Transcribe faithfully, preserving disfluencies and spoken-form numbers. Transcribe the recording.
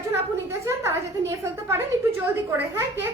আপু নিতে চান তারা যাতে নিয়ে ফেলতে পারেন একটু জলদি করে। হ্যাঁ, কে।